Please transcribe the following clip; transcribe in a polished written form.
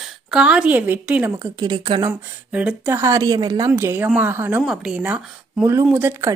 காரிய வெற்றி நமக்கு கிடைக்கணும், எடுத்த காரியம் எல்லாம் ஜெயமாகணும் அப்படின்னா முழு முதற்.